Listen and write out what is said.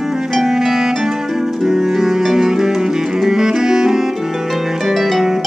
(no speech)